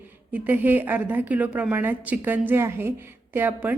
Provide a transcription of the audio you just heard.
इथे हे अर्धा किलो प्रमाणात चिकन जे आहे ते आपण.